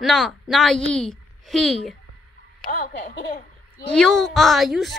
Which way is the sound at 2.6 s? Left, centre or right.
Left.